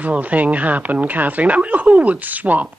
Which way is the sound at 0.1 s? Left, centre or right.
Right.